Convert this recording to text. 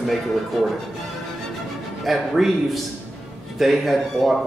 Make a recording. At Reeves, they had bought